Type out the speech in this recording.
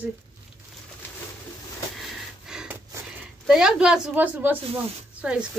They just do am small, small, small. So it's.